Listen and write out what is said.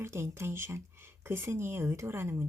The intention, 글쓴이의 의도라는.